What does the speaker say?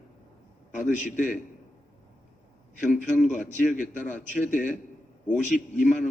받으시되 형편과 지역에 따라 최대 52만